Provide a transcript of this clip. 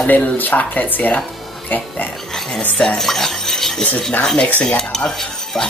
A little chocolate syrup. Okay, there we go. And stir it up. This is not mixing at all, but.